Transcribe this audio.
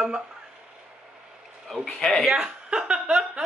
Okay. Yeah.